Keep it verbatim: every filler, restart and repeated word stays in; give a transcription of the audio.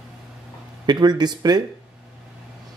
It will display.